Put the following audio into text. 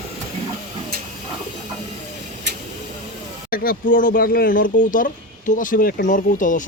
একটা পুরোনো ব্লাড লাইনের নর কবুতর, তোতা শেপের একটা নর কবুতর।